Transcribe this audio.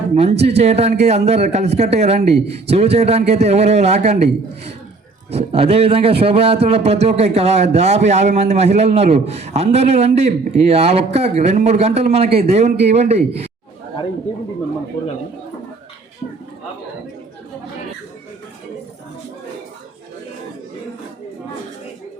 మంచి చేయటానికి అందరు కలిసికట్టుగా రండి. చెడు చేయడానికి అయితే ఎవరు రాకండి. అదేవిధంగా శోభయాత్రలో ప్రతి ఒక్క ఇక్కడ దాదాపు 50 మంది మహిళలు ఉన్నారు. అందరూ రండి. ఆ ఒక్క 2-3 గంటలు మనకి దేవునికి ఇవ్వండి. అరే, మన కూరగాయలు.